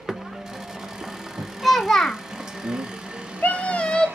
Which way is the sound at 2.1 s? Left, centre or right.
Centre.